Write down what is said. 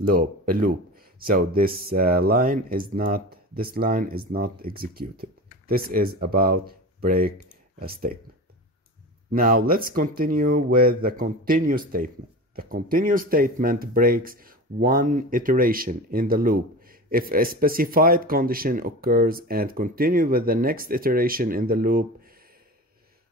Loop. So this line is not executed. This is about break statement. Now let's continue with the continue statement. The continue statement breaks one iteration in the loop if a specified condition occurs and continue with the next iteration in the loop.